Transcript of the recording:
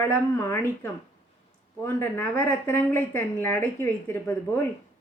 மாணிக்கம் போன்ற நவரத்னங்களை தன்னில் அடக்கி வைத்திருப்பது போல்.